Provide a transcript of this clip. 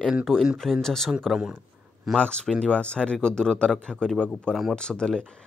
N2 influenza ସଂକ୍ରମଣ। Mask ପିନ୍ଧିବା, ଶାରୀରିକ ଦୂରତା ରକ୍ଷା କରିବାକୁ ପରାମର୍ଶ ଦେଲେ।